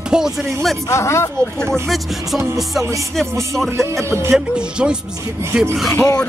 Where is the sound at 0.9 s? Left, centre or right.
Left.